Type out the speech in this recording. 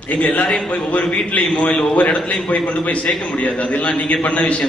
எங்க எல்லாரையும் போய் ஒவ்வொரு வீட்லயுமோ இல்ல ஒவ்வொரு இடத்துலயும் போய் கொண்டு போய் சேர்க்க முடியாது. அதெல்லாம் நீங்க பண்ண விஷயம்.